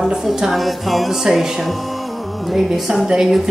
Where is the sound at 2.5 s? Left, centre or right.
Centre.